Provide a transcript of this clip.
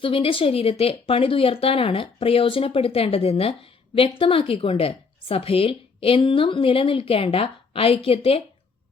ക്രിസ്തുവിന്റെ ശരീരത്തെ പണിതുയർത്താനാണ് പ്രയോജനപ്പെടുത്തേണ്ടതെന്ന് വ്യക്തമാക്കിക്കൊണ്ട് സഭയിൽ എന്നും നിലനിൽക്കേണ്ട ഐക്യത്തെ.